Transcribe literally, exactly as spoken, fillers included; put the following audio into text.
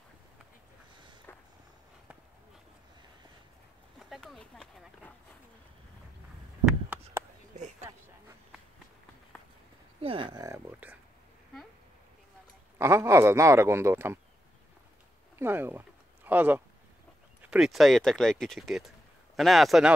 Ezt a gumit meg kéne kell. Ne, el volt. Hm? Aha, azaz, na arra gondoltam. Na jó van. Haza. Spricceljétek le egy kicsikét. De ne, ne.